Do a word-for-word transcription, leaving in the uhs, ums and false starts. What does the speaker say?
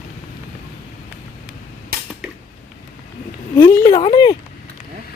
ഇല്ല, താണേ.